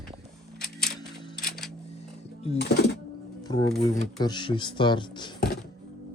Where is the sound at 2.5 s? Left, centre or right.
Left.